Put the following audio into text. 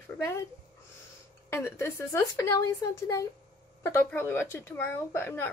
For bed, and that This Is Us finale is on tonight, but I'll probably watch it tomorrow, but I'm not.